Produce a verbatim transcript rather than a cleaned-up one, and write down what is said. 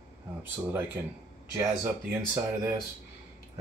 uh, so that I can jazz up the inside of this.